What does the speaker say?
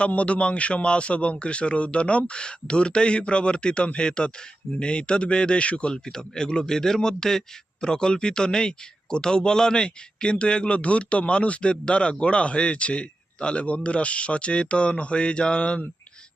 মধুমাংস মাসবং কৃষরৌদনম ধূর্তৈঃ প্রবর্তিতম হেতৎ নেইতদ বেদেষু কল্পিতম। এগুলো বেদের মধ্যে প্রকল্পিত নেই, কোথাও বলা নেই, কিন্তু এগুলো ধূর্ত মানুষদের দ্বারা গড়া হয়েছে। তাহলে বন্ধুরা সচেতন হয়ে যান।